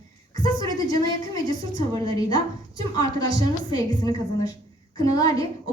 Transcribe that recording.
Kısa sürede cana yakın ve cesur tavırlarıyla tüm arkadaşlarının sevgisini kazanır. Kınalı Ali.